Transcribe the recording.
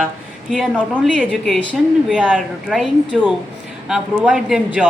Here, not only education, we are trying to provide them jobs.